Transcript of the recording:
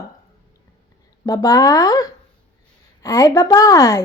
বাবা, আয় বাবাই।